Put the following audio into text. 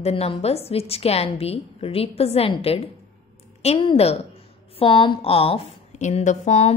The numbers which can be represented in the form